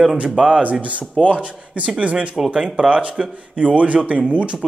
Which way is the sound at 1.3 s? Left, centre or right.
Right.